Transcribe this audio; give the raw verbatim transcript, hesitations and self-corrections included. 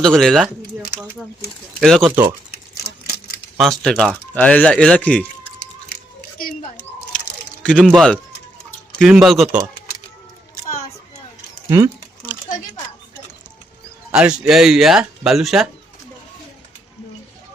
কত করে এলা? এলা কত? পাঁচ টাকা। আর এলা এলা কি? ক্রিম বল। ক্রিম বল কত? হুম, আর এই ইয়া বালুশা?